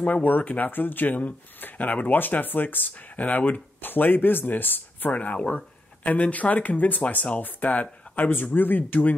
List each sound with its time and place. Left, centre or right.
0.0 s speech: left
5.1 s speech: left